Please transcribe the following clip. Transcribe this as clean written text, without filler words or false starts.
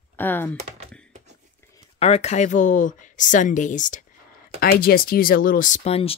Archival Sundazed. I just use a little sponge.